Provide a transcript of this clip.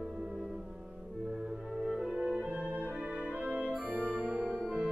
(no speech)